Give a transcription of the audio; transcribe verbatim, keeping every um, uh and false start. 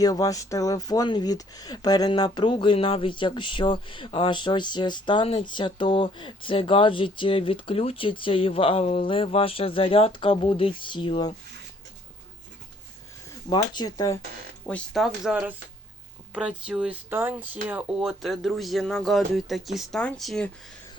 Ваш телефон від перенапруги, навіть якщо а, щось станеться, то цей гаджет відключиться, і в- але ваша зарядка буде ціла. Бачите, ось так зараз працює станція. От, друзі, нагадую, такі станції.